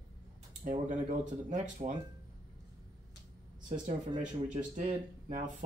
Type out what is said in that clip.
And we're going to go to the next one. System information we just did. Now.